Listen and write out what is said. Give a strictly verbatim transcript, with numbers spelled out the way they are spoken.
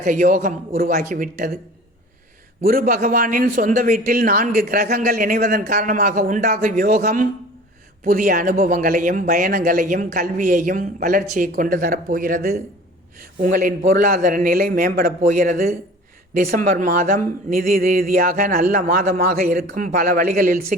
யோகம் உருவாகிவிட்டது. குரு பகவானின் சொந்த வீட்டில் நான்கு கிரகங்கள் இணைவதன் காரணமாக உண்டாகும் யோகம் புதிய அனுபவங்களையும் பயணங்களையும் கல்வியையும் வளர்ச்சியை கொண்டு தரப்போகிறது. உங்களின் பொருளாதார நிலை மேம்பட போகிறது. டிசம்பர் மாதம் நிதி ரீதியாக நல்ல மாதமாக இருக்கும். பல வழிகளில்.